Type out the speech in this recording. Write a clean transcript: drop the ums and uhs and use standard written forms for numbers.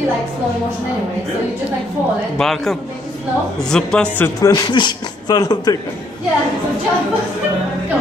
Like slow motion anyway, so you just like fall and Barkın. Make it slow. Zıpla, sırtına düş. Sarıl tekrar. Yeah, so jump. Go.